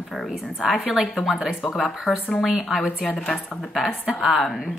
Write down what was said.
For a reason. So I feel like the ones that I spoke about personally, I would say are the best of the best.